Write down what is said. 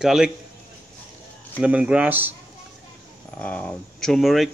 Garlic, lemongrass, turmeric.